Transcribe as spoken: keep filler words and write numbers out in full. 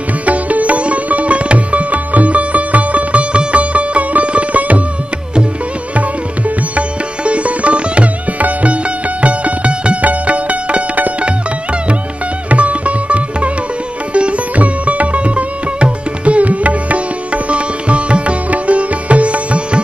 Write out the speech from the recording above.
(no speech)